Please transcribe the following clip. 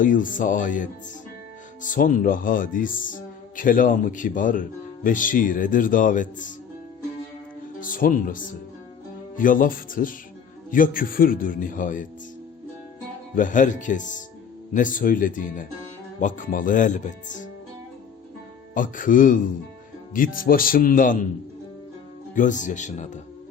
Sayılsa ayet, sonra hadis, kelamı kibar ve şiiredir davet. Sonrası ya laftır ya küfürdür nihayet. Ve herkes ne söylediğine bakmalı elbet. Akıl git başımdan, gözyaşına da.